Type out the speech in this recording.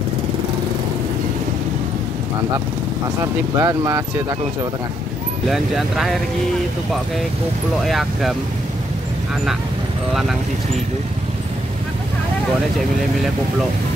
Mantap. Pasar Tiban Masjid Agung Jawa Tengah. Belanjaan terakhir iki tukoke kupluke Agam anak lanang siji iku. Nggone cek milih-milih kupluk.